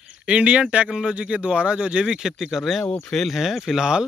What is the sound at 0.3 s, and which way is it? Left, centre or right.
Speech, right.